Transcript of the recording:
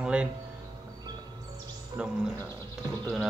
Lên. Đồng cụm từ là.